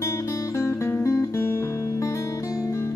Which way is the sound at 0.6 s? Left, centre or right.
Left.